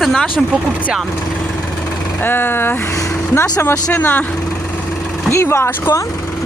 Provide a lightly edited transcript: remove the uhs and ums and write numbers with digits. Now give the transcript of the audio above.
Нашим покупцям. Наша машина, їй важко.